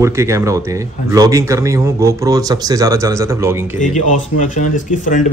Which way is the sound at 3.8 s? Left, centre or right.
Left.